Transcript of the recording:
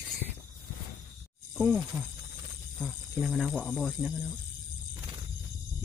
Oh, ha. Ha, sinangan awak, bawah sinangan awak.